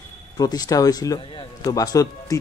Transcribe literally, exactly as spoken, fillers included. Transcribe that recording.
প্রতিষ্ঠা হয়েছিল। তো বাসন্তী।